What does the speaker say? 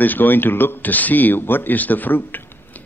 Is going to look to see what is the fruit.